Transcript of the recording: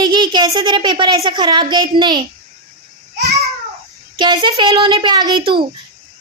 कैसे तेरे पेपर ऐसे खराब गए इतने? कैसे फेल होने पे आ गई तू?